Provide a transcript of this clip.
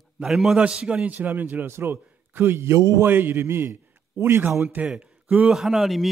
날마다 시간이 지나면 지날수록 그 여호와의 이름이 우리 가운데 그 하나님이.